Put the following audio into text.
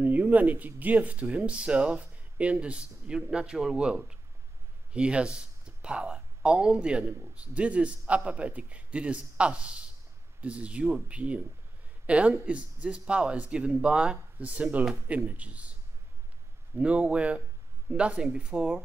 Humanity gives to himself in this natural world. He has the power on the animals. This is apopatic. This is us. This is European. And this power is given by the symbol of images. Nowhere, nothing before.